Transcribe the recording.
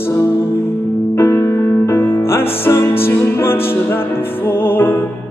Song. I've sung too much of that before.